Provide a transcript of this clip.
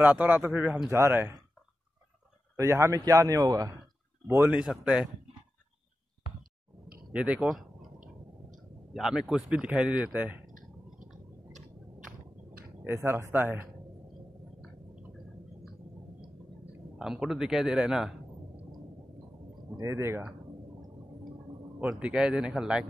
रातों रातों फिर भी हम जा रहे हैं, तो यहाँ में क्या नहीं होगा बोल नहीं सकते। ये देखो, यहाँ में कुछ भी दिखाई नहीं देता है, ऐसा रास्ता है। हमको तो दिखाई दे रहा है ना, नहीं देगा। और दिखाई देने का लायक।